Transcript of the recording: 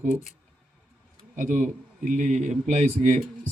ಅದು ಇಲ್ಲಿ ಎಂಪ್ಲಾಯೀಸ್ಗೆ.